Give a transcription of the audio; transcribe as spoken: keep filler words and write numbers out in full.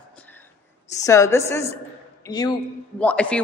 So this is, you want, if you